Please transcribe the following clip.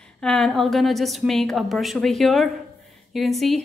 And I'm gonna just make a brush over here. You can see.